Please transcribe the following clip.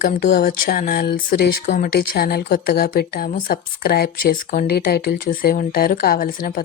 Welcome to our channel Suresh Komati channel. కొత్తగా పెట్టాము, subscribe చేసుకోండి. టైటిల్ చూసే ఉంటారు. కావలసిన.